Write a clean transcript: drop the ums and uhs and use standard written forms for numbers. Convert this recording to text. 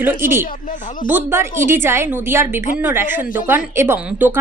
ED. বুধবার ED যায় নদিয়ার বিভিন্ন রেশন দোকান এবং দোকান।